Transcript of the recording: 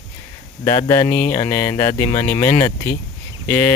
દાદાની અને દાદીમાની મહેનતથી એ.